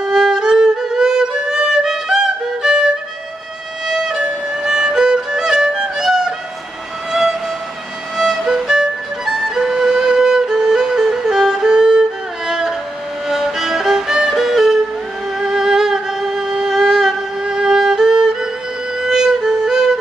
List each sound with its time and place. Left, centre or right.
0.0 s music: centre